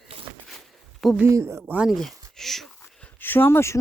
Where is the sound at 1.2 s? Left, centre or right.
Right.